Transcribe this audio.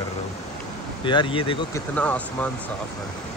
कर रहा हूँ। तो यार ये देखो कितना आसमान साफ है।